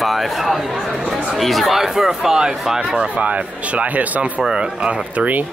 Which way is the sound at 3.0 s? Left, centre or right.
Right.